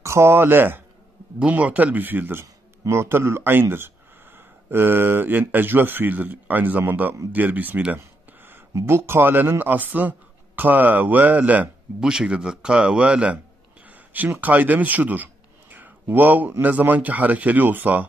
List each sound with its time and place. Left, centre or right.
0.0 s speech: right
7.3 s a sound: right
8.8 s speech: right
12.0 s speech: centre